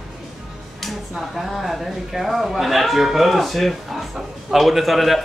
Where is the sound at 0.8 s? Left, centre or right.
Centre.